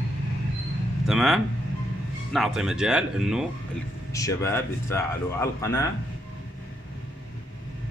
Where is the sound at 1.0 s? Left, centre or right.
Centre.